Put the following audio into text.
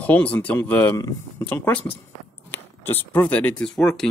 Holes until Christmas. Just prove that it is working.